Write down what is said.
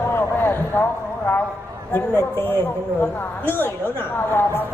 ยิ้มหน่อยเจ้พี่หนุน เหนื่อยแล้วน่ะ